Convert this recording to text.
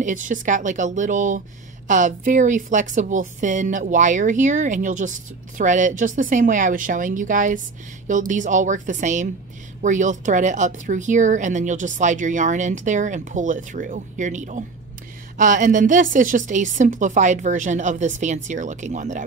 It's just got like a little very flexible thin wire here, and you'll just thread it just the same way I was showing you guys. These all work the same, where you'll thread it up through here and then you'll just slide your yarn into there and pull it through your needle. And then this is just a simplified version of this fancier looking one that I